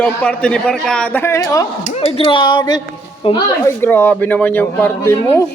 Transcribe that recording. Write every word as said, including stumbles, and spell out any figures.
Ang party ni Barkada eh, oh. Ay, grabe. Ay, grabe naman yung party mo.